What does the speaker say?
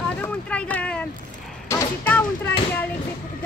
Avem un try de a seta, un try de a-l executa.